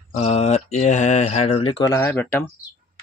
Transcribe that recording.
और ये है हाइड्रोलिक वाला है बटम।